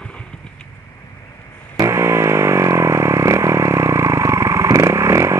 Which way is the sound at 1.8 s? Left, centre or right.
Right.